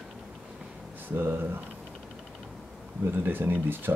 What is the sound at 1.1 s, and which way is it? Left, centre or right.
Speech, right.